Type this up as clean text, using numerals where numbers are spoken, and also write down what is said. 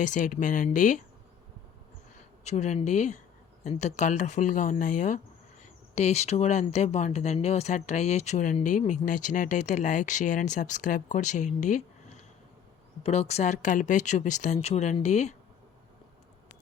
వేసేయటమేనండి. చూడండి ఎంత కలర్ఫుల్గా ఉన్నాయో, టేస్ట్ కూడా అంతే బాగుంటుందండి. ఒకసారి ట్రై చేసి చూడండి. మీకు నచ్చినట్టయితే like, share and subscribe కూడా చేయండి. ఇప్పుడు ఒకసారి కలిపేసి చూపిస్తాను చూడండి.